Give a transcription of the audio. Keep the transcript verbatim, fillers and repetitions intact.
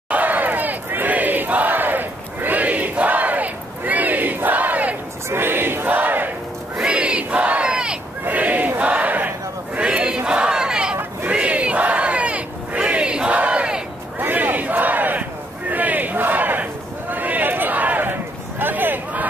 Okay.